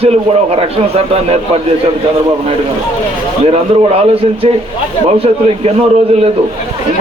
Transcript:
కూడా ఒక రక్షణ చట్టాన్ని ఏర్పాటు చేశాడు చంద్రబాబు నాయుడు గారు. మీరందరూ కూడా ఆలోచించి భవిష్యత్తులో ఇంకెన్నో రోజులు లేదు.